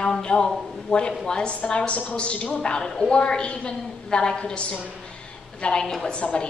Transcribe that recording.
Know what it was that I was supposed to do about it, or even that I could assume that I knew what somebody